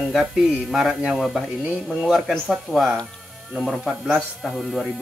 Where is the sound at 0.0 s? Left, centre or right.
Centre.